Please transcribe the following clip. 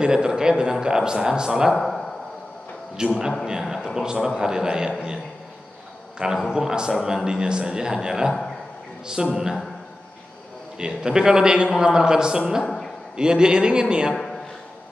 Tidak terkait dengan keabsahan salat Jumatnya ataupun salat hari rayanya. Karena hukum asal mandinya saja hanyalah sunnah. Ya, tapi kalau dia ingin mengamalkan sunnah, ya dia iringi niat.